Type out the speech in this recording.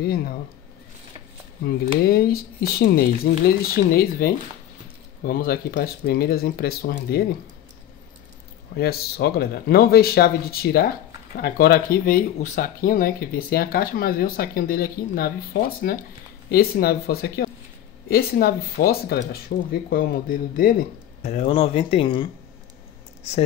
Não. Inglês e chinês. Inglês e chinês vem. Vamos aqui para as primeiras impressões dele. Olha só, galera. Não veio chave de tirar. Agora aqui veio o saquinho, né? Que veio sem a caixa, mas veio o saquinho dele aqui, Naviforce, né? Esse Naviforce aqui, ó. Esse Naviforce, galera, deixa eu ver qual é o modelo dele. É o 91.